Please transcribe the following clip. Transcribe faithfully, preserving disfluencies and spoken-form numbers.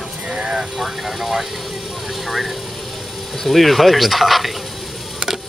Yeah, it's working. I don't know why she destroyed it. That's the leader's husband. Toffee.